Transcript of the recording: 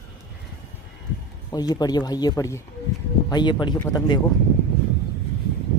और ये पड़ी है भाई, ये पड़ी है भाई, ये पड़ी है पतंग देखो।